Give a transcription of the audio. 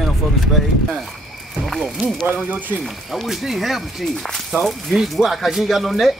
Ain't no fucking spade. I'm gonna whoop right on your chin. I wish they didn't have a chin. So, you ain't, why? Cause you ain't got no neck?